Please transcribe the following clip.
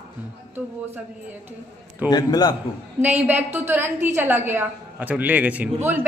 तो वो सब लिए थे। तो बैग मिला आपको? नहीं, बैग तो तुरंत ही चला गया। अच्छा, ले गए छीन। वो।